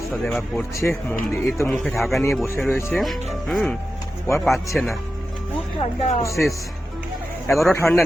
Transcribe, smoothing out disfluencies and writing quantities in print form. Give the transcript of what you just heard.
এবার পড়ছে মন্দির। এই তো মুখে ঢাকা নিয়ে বসে রয়েছে। ও আর পাচ্ছে না, শেষ, এতটা ঠান্ডা।